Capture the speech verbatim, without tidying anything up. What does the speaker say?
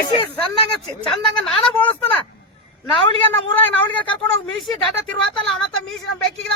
ಸಣ್ಣಂಗ ಚಂದಂಗ ನಾನ ಬೋಳಸ್ತಾನ. ನಾವಳಿಗೆ ನಮ್ಮ ಊರಾಗ ನಾವಳಿಗೆ ಕರ್ಕೊಂಡು ಹೋಗಿ ಮೀಸಿ ಗಡ್ಡ ತಿರುವಾತಲ್ಲ ಅವನತ್ತ ಮೀಸಿ ನಮ್ಮ ಬೆಕ್ಕಿಗೆ.